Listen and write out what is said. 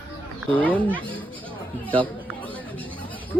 दोन डक.